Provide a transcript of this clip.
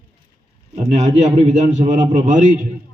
અને આજે આપણી વિધાનસભાના પ્રભારી છે.